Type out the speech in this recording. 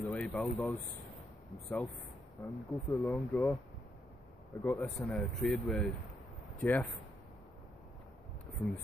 The way Bill does himself, and go for the long draw. I got this in a trade with Jeff from the